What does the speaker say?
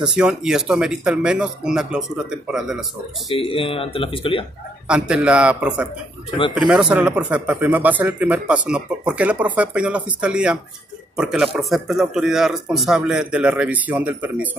Y esto amerita al menos una clausura temporal de las obras. Okay, ¿ante la Fiscalía? Ante la Profepa. Primero será la Profepa, primero va a ser el primer paso. ¿No? ¿Por qué la Profepa y no la Fiscalía? Porque la Profepa es la autoridad responsable de la revisión del permiso.